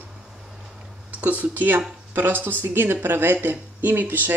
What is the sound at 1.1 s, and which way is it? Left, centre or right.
Speech, right.